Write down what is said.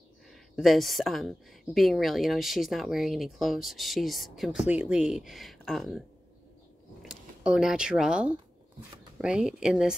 This being real, you know, she's not wearing any clothes. She's completely au naturel, right? In this.